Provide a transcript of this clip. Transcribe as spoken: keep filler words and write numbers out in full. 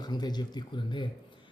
강세 지역도 있고 그런데.